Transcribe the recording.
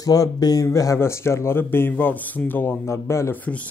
Dostlar, BMW həvəskarları, BMW arzusunda olanlar, bəli, fürsət.